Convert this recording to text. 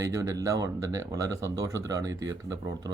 Management എല്ലാം തന്നെ വളരെ സന്തോഷത്തിലാണ് ഈ തിയേറ്ററിന്റെ പ്രവർത്തനം.